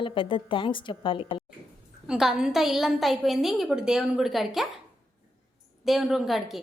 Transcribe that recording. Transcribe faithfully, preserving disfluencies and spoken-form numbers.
పెద్ద thanks చెప్పాలి. ఇంకా అంతా ఇల్లంతా అయిపోయింది. ఇంక ఇప్పుడు దేవుని గుడి కాడికే, దేవుని రూమ్ కాడికి.